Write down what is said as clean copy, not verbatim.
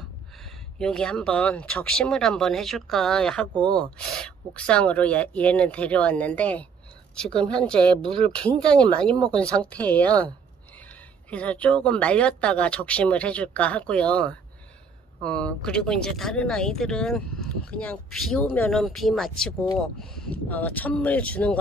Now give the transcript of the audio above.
여기 한번 적심을 한번 해줄까 하고 옥상으로 얘는 데려왔는데 지금 현재 물을 굉장히 많이 먹은 상태예요. 그래서 조금 말렸다가 적심을 해줄까 하고요. 그리고 이제 다른 아이들은 그냥 비 오면은 비 맞히고 첫물 주는 거.